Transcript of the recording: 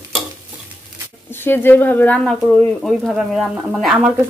সে যেভাবে রান্না করে ওইভাবে আমি রান্না, মানে আমার কাছে।